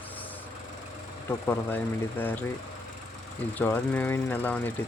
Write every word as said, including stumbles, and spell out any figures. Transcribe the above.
ಕೊರದಾಗಿ ಮಿಡಿತಾರ್ರಿ. ಇಲ್ಲಿ ಜೋಳದ ಮೇವಿನೆಲ್ಲ ಒಂದಿಟ್ಟು.